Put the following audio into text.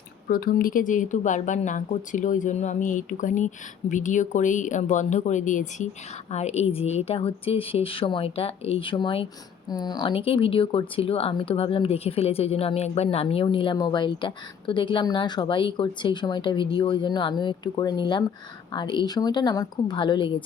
প্রথম দিকে যেহেতু বারবার না করছিল, ওই জন্য আমি এইটুখানি ভিডিও করেই বন্ধ করে দিয়েছি। আর এই যে এটা হচ্ছে শেষ সময়টা, এই সময় অনেকেই ভিডিও করছিল, আমি তো ভাবলাম দেখে ফেলেছে, ওই জন্য আমি একবার নামিয়েও নিলাম মোবাইলটা। তো দেখলাম না, সবাই করছে এই সময়টা ভিডিও, ওই জন্য আমিও একটু করে নিলাম। আর এই সময়টা না আমার খুব ভালো লেগেছে।